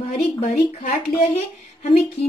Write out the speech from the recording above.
बारीक बारीक काट लिया है। हमें।